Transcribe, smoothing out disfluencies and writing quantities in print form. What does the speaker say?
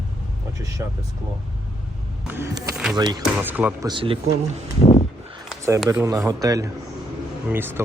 Очищати скло. Заїхав на склад по силікону. Це я беру на готель місто.